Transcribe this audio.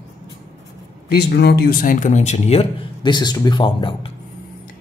Please do not use sign convention here. This is to be found out.